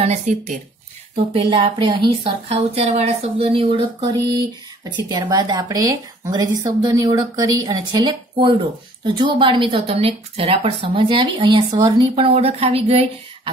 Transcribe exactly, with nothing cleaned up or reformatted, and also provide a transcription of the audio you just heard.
અને સિત્તેર. તો પહેલા આપણે અહીં સરખા ઉચ્ચારવાળા શબ્દોની ઓળખ કરી, પછી ત્યારબાદ આપણે અંગ્રેજી શબ્દોની ઓળખ કરી અને છેલ્લે કોયડો. તો જુઓ બાળમિત્રો, તમને જરા પણ સમજ આવી? અહીંયા સ્વરની પણ ઓળખ આવી ગઈ.